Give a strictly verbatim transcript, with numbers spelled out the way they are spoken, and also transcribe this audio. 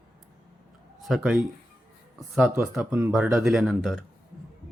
सकाळी सात वाजता आपण भरडा दिल्यानंतर.